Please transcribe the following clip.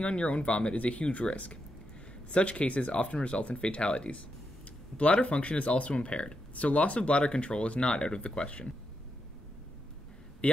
On your own vomit is a huge risk. Such cases often result in fatalities. Bladder function is also impaired, so loss of bladder control is not out of the question. The